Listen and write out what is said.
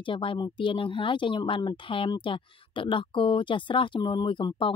ចាវាយពងទានឹងហើយ ចាខ្ញុំបានបន្ថែមចាទឹកដោះគោចាស្រស់ចំនួន1កំប៉ុង។